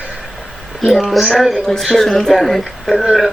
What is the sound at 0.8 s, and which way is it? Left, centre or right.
Speech, centre.